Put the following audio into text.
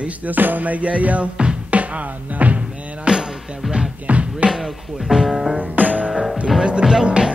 You still selling that yayo? Ah, nah, man. I got with that rap game real quick. Then where's the dope?